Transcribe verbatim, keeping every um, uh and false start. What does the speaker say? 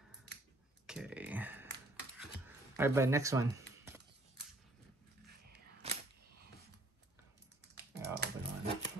Okay. All right, but next one. I'll open one.